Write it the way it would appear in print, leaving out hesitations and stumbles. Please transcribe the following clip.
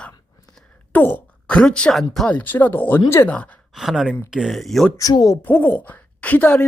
또 그렇지 않다 할지라도 언제나 하나님께 여쭈어 보고 기다릴.